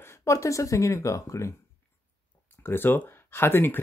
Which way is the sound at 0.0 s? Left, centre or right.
Left.